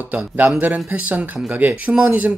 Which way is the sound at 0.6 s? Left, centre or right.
Right.